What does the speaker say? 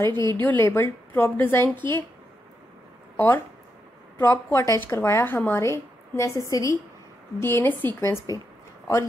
Radio labelled probe design किए और probe को अटैच करवाया हमारे necessary DNA sequence पे। और।